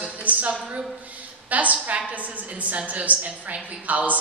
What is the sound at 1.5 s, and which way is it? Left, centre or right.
A man's voice, right.